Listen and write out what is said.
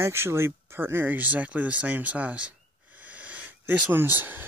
Actually, partner exactly the same size. This one's